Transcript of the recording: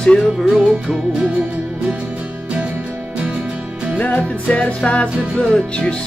Silver or gold. Nothing satisfies me but your